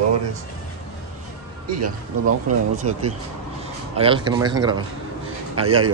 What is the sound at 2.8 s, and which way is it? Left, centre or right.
A man's voice, centre.